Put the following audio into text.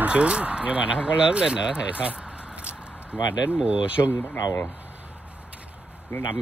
Xuống nhưng mà nó không có lớn lên nữa thì thôi. Và đến mùa xuân bắt đầu nó đâm.